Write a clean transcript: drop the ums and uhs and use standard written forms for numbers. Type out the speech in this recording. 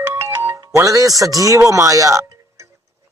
വളരെ സജീവമായ.